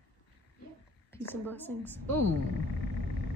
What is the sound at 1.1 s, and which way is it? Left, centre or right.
Speech, centre.